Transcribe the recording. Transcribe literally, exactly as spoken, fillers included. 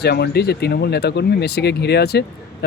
যেমনটি যে তৃণমূল নেতাকর্মী মেসিকে ঘিরে আছে।